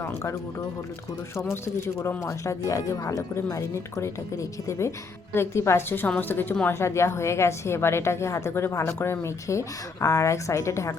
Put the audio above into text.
লঙ্কার গুঁড়ো, হলুদ গুঁড়ো, সমস্ত কিছু গুঁড়ো মশলা দিয়ে আগে ভালো করে ম্যারিনেট করে এটাকে রেখে দেবে। দেখতেই পাচ্ছ সমস্ত কিছু মশলা দেওয়া হয়ে গেছে। এবার এটাকে হাতে করে ভালো করে মেখে আর এক সাইডে ঢাকা।